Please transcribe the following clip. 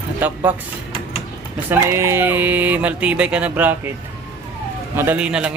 Top box. Basta may maltibay ka na bracket, madali na lang.